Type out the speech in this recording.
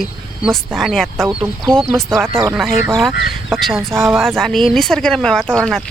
मस्त. आणि आत्ता उठून खूप मस्त वातावरण आहे पहा, पक्ष्यांचा आवाज आणि निसर्गरम्य वातावरणात.